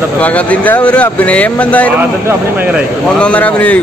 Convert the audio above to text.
ഫഹദിന്റെ ഒരു അഭിനയം എന്തായാലും ഒന്നൊന്നര അഭിനയം.